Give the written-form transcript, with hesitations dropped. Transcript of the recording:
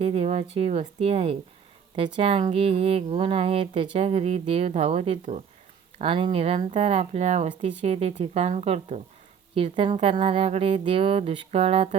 देवाची वस्ती आहे, त्याच्या अंगी हे गुण आहेत, त्याच्या घरी देव धावत येतो आणि निरंतर आपल्या वस्तीचे ते ठिकाण करतो. कीर्तन करणाऱ्याकडे देव दुष्काळात.